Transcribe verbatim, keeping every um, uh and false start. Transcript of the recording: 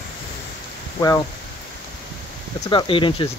Well, it's about eight inches.